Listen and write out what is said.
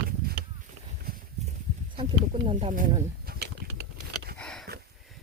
산기도 끝난다면은.